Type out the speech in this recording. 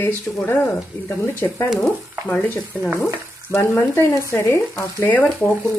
Paste కూడా ఇంతకుముందు చెప్పాను, మళ్ళీ చెప్తున్నాను. 1 మంత్ అయినా సరే ఆ ఫ్లేవర్ పోకుండా.